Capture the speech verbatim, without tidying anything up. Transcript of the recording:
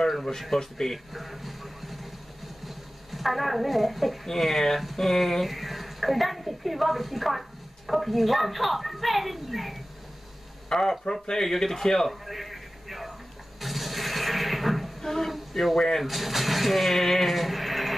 Was supposed to be. I know, isn't it? Yeah. Yeah. Because that is too rubbish, you can't copy you one. Shut up, I'm better than you. Oh, pro player, you get the kill. You win. Yeah.